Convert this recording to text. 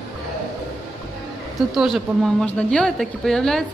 Тут тоже, по-моему, можно делать, так и появляется.